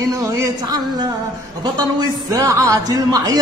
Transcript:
يتعلى بطل والساعات المعيار.